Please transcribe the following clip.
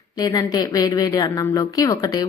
లేదంటే వేడివేడి అన్నంలోకి ఒక